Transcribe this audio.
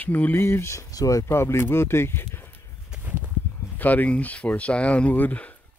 New leaves, so I probably will take cuttings for scionwood.